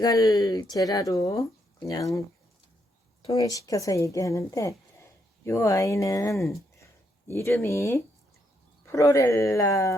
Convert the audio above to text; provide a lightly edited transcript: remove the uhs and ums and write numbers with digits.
제라로 그냥 통일시켜서 얘기하는데, 요 아이는 이름이 프로렐라.